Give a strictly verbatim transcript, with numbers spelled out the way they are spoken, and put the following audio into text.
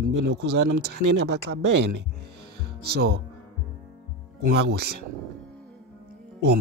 BenoKhuzani uMthandeni abaxabene, so kungakuhle.